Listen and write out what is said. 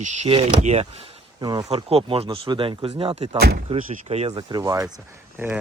Ще є фаркоп, можна швиденько зняти, там кришечка є, закривається.